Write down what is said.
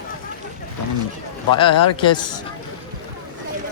Oğlum, bayağı herkes.